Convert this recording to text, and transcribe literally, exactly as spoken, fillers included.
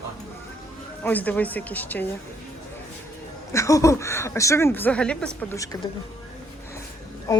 Ось дивись, які ще є. А що він взагалі без подушки, диви?